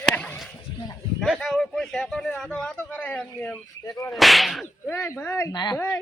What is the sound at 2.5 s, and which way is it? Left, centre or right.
Speech, centre.